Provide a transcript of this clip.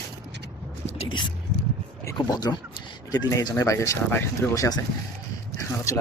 ঠিক দিস. এ খুব ভদ্র, একে দিনে এই জন্য বাইরে সারা বাইরে দূরে বসে আছে। চলে।